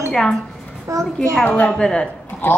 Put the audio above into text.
Down. I think you had a little bit of.